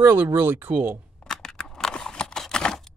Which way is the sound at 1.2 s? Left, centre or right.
Centre.